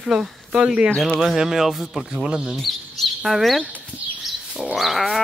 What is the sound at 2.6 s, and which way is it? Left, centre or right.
Bird, centre.